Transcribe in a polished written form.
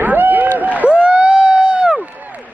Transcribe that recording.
Woo!